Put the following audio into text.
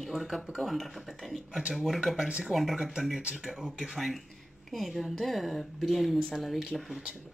ஒரு கப்புக்கு 1.5 கப்பு தண்ணி. அச்சா, ஒரு கப் அரிசிக்கு 1.5 கப் தண்ணி வச்சுருக்கேன். Okay, fine. Okay, இது வந்து பிரியாணி மசாலா வீட்டில் பிடிச்சது.